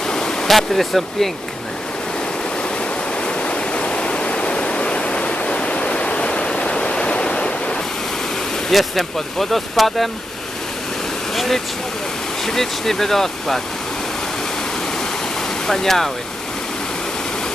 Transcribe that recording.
Tatry są piękne. Jestem pod wodospadem. Śliczny, śliczny wodospad. Wspaniały.